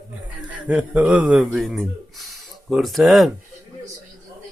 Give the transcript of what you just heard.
Oğlum benim. Korsan.